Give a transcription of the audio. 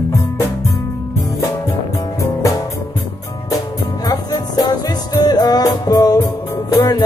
Half the times we stood up over.